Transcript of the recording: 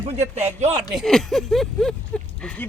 เพิ่งจะแตกยอดนี่ เมื่อกี้